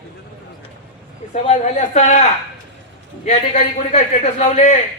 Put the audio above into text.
ही सभा झाली असताना या ठिकाणी कोणी काय स्टेटस लावले?